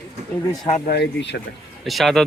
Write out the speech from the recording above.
এই যে সাদা, এই দুই সাদা। সাদা।